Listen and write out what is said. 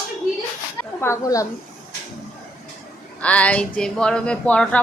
পাগল আমি। এই যে বড় মেয়ে পরোটা।